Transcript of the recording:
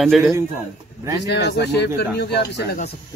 Branded है। जिसने आपको शेव करनी होगी आप इसे लगा सकते हो।